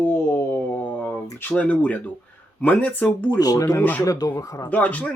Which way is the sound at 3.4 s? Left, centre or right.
Left.